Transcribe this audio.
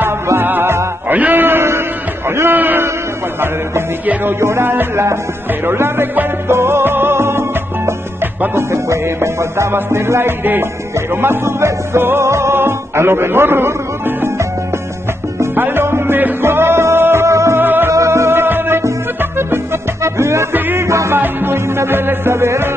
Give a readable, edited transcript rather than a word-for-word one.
Ayer, ayer. Cual madre ni quiero llorarla, pero la recuerdo. Cuando se fue me faltaba hasta el aire, pero más sus besos. A lo mejor, a lo mejor la sigo amando y me duele saber.